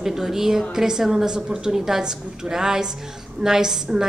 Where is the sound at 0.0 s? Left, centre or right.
Centre.